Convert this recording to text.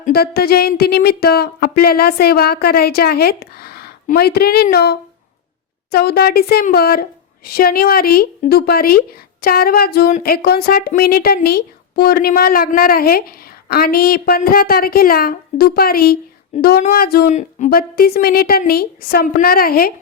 दत्त जयंतीनिमित्त आपल्याला सेवा करायच्या आहेत. मैत्रिणींनो, 14 डिसेंबर शनिवारी दुपारी 4 वाजून 59 मिनिटांनी पौर्णिमा लागणार आहे आणि 15 तारखेला दुपारी 2 वाजून 32 मिनिटांनी संपणार आहे.